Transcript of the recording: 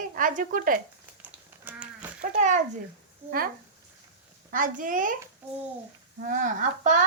आजी कुठे? कुठे आहे आजी? हा आजी, हा आप्पा.